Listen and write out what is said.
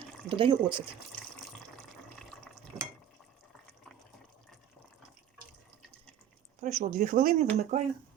Додаю оцет. Пройшло 2 хвилини, вимикаю.